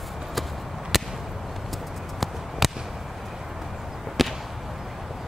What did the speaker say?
(no speech)